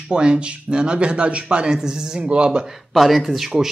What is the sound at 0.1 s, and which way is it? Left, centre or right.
Speech, centre.